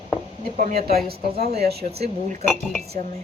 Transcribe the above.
Не пам'ятаю, сказала я, що цибулька кільцями.